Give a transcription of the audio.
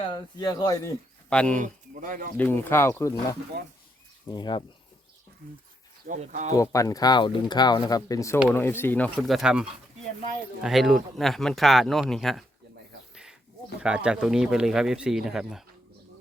เสียค่อยนี่ ปั่น ดึงข้าวขึ้นนะ นี่ครับ ตัวปั่นข้าวดึงข้าวนะครับ เป็นโซ่เนาะ FC เนาะคุณก็ทำให้หลุดนะมันขาดเนาะนี่ฮะ ขาดจากตรงนี้ไปเลยครับ FC นะครับนะ